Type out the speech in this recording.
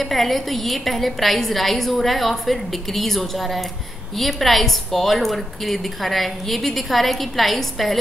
पहले तो ये पहले प्राइस राइज हो रहा है और फिर डिक्रीज हो जा रहा है। ये प्राइस फॉल हो के लिए दिखा रहा है, ये भी दिखा रहा है कि प्राइस पहले।